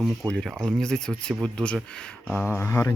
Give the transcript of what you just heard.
Кольорі. Але мені здається, ці будуть дуже гарні.